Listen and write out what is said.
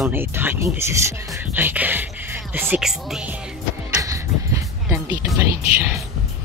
Na ito. I think this is like the sixth day. Nandito pa rin siya.